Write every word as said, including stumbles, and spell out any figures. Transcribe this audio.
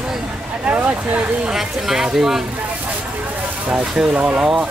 អូ cherry cherry ផ្លែឈើល្អល្អ។